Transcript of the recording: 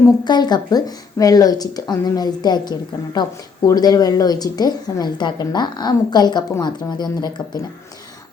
3/4 cup വെള്ളം ഒഴിച്ചിട്ട് ഒന്ന് മെൽറ്റാക്കി എടുക്കണം കേട്ടോ. കൂടുതൽ വെള്ളം ഒഴിച്ചിട്ട് മെൽറ്റാക്കണ്ട, ആ 3/4 കപ്പ് മാത്രം മതി 1.5 കപ്പിന്.